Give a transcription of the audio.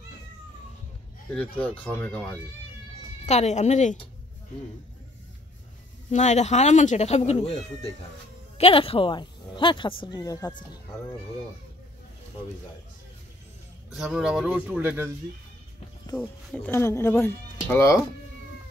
এটা তো খাওয়ানোর কাম আগে। কারে আপনি রে? না, এটা হারা মানুষ, এটা খাবো কেন? কেডা খাওয়ায়? হ্যাঁ, খাচ্ছে না, খাচ্ছে না। সবই যায়। সামনে আবার ওই টুলটা দিদি। তো এটা বলেন। হ্যালো।